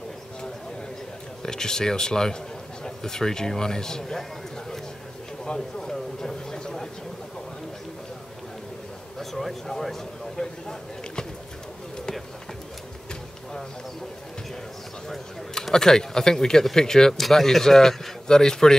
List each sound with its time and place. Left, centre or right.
1.4 s speech: centre
9.2 s speech: centre
15.0 s speech: centre